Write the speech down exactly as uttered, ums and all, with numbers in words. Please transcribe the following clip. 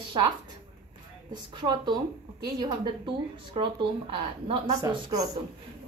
Shaft, the scrotum. Okay, you have the two scrotum, uh, not, not two Sacs. scrotum.